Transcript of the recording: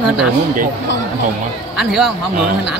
Hình ảnh. Đúng không chị? Anh Hùng hả? Anh hiểu không? Họ mượn hình ảnh.